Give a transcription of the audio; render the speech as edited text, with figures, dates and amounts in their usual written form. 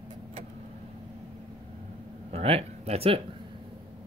All right, that's it.